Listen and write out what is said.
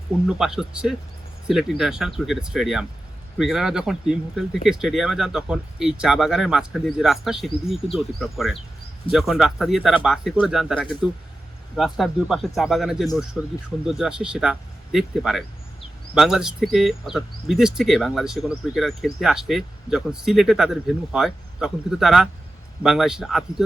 অন্য পাশ হচ্ছে Sylhet international cricket stadium. ক্রিকেটাররা যখন টিম হোটেল থেকে স্টেডিয়ামে যান, তখন এই চা বাগানের মাঝখান দিয়ে যে রাস্তা সেটি দিয়ে কিন্তু অতিক্রম করেন। যখন রাস্তা দিয়ে তারা বাসে করে যান, তারা কিন্তু রাস্তার দুই পাশে চা বাগানের যে নৈসর্গিক সৌন্দর্য আসে সেটা দেখতে পারেন। বাংলাদেশ থেকে অর্থাৎ বিদেশ থেকে বাংলাদেশে কোনো ক্রিকেটার খেলতে আসলে যখন সিলেটে তাদের ভেন্যু হয়, তখন কিন্তু তারা বাংলাদেশের আতিথেয়তা।